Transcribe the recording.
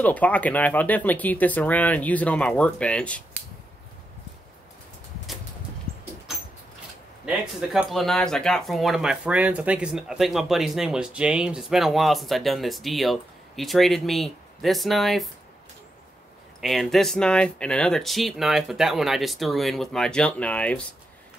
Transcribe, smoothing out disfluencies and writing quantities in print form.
Little pocket knife. I'll definitely keep this around and use it on my workbench. Next is a couple of knives I got from one of my friends. I think my buddy's name was James. It's been a while since I've done this deal. He traded me this knife and this knife and another cheap knife, but that one I just threw in with my junk knives.